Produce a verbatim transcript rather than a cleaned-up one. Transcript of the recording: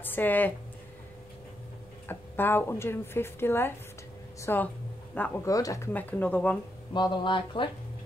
I'd say about hundred and fifty left, so that were good. I can make another one more than likely.